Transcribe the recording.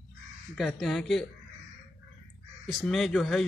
कहते हैं कि इसमें जो है।